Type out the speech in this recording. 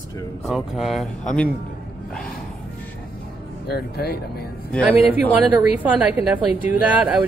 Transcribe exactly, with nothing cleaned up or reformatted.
Too. So. Okay. I mean, They already paid. I mean. Yeah, I mean, if you wanted a refund, I can definitely do that. I would.